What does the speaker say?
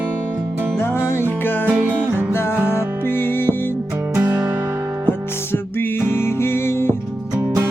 Na ika'y hanapin at sabihin.